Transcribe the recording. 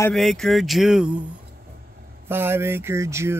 5 Acre Jew. 5 Acre Jew.